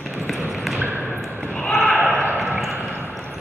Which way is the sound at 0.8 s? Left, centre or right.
Right.